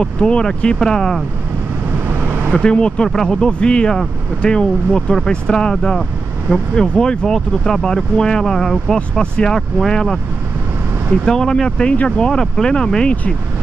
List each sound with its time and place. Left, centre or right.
0.0 s speech: centre
2.0 s vehicle: right
2.5 s speech: centre
9.2 s speech: centre
11.2 s speech: centre